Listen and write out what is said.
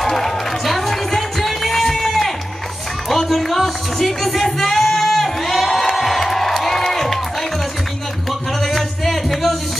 ジャム2012大鳥のシックスです。最後だし、みんなこう体揺らして手拍子して。